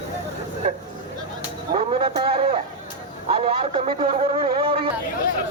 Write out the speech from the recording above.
ಮುಂದಿನ ತಯಾರಿ. ಅಲ್ಲಿ ಯಾರು ಕಮಿಟಿ ಹುಡುಗರು ಹೇಳೋರಿಗೆ.